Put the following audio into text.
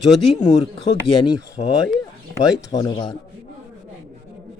যদি মূর্খ জ্ঞানী হয়, হয় ধনবান।